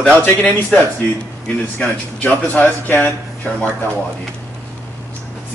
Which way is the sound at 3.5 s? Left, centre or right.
Left.